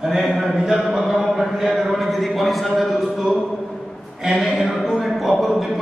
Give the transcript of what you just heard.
અને એના બીજા તબક્કામાં પ્રક્રિયા કરવાની કીધી કોની સાથે દોસ્તો? NaNO2 અને કોપર ઉદ્દીપક.